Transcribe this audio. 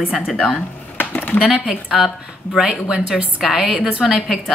Scented though. Then I picked up Bright Winter Sky. This one I picked